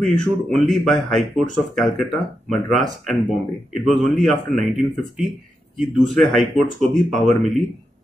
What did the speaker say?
Be issued only by High Courts of Calcutta, Madras and Bombay. It was only after 1950 कि दूसरे high courts को भी power milli.